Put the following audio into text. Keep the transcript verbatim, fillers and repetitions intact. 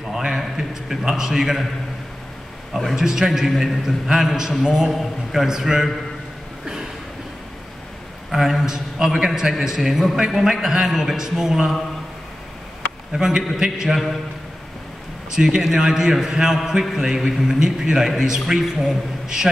High, a bit, a bit much, so you're gonna, oh, we're just changing the, the handle some more. We'll go through. And oh, we're gonna take this in. We'll make, we'll make the handle a bit smaller. Everyone get the picture? So you're getting the idea of how quickly we can manipulate these freeform shapes.